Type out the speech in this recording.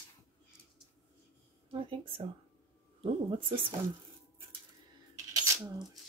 I think so. Ooh, what's this one? So.